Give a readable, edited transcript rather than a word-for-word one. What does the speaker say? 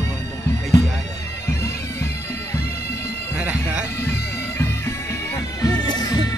Đấy.